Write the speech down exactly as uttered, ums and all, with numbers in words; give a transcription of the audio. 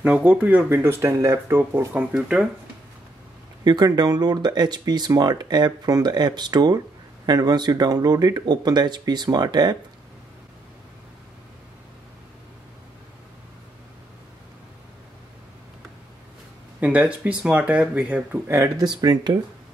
Now go to your Windows ten laptop or computer. You can download the H P Smart app from the App Store, and once you download it, open the H P Smart app. In the H P Smart app, we have to add this printer.